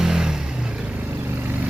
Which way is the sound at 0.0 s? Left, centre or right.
Centre.